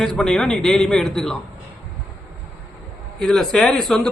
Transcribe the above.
பண்ணீங்கன்னா நீங்கள் டெய்லியுமே எடுத்துக்கலாம். இதில் சாரீஸ் வந்து.